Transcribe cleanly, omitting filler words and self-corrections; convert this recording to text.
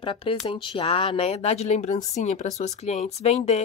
Para presentear, né? Dar de lembrancinha para suas clientes, vender.